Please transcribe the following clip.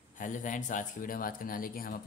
Hello friends, आज की video में बात करने वाले कि हम।